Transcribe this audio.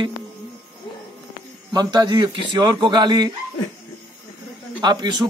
ममता जी किसी और को गाली, आप यीशु।